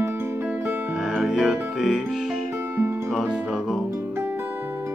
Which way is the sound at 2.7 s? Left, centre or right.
Right.